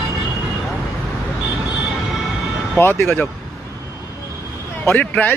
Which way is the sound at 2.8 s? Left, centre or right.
Left.